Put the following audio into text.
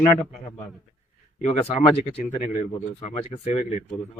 ಪ್ರಾರಂಭ ಆಗುತ್ತೆ. ಇವಾಗ ಸಾಮಾಜಿಕ ಚಿಂತನೆಗಳಿರ್ಬೋದು, ಸಾಮಾಜಿಕ ಸೇವೆಗಳಿರ್ಬೋದು. ನಾವು.